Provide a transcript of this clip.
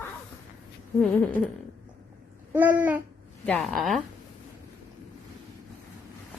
จ๋า